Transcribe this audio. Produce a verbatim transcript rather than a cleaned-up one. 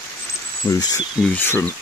Moves, moves from